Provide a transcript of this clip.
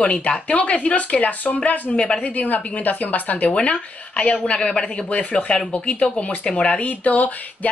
Bonita. Tengo que deciros que las sombras me parece que tienen una pigmentación bastante buena. Hay alguna que me parece que puede flojear un poquito, como este moradito. Ya.